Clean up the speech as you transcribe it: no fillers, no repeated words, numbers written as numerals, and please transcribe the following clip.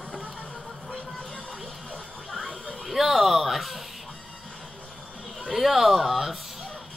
よーし。よーし。